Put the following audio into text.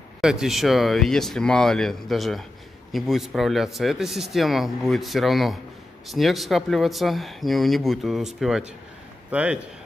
Кстати, еще, если мало ли даже не будет справляться эта система, будет все равно снег скапливаться, не будет успевать таять.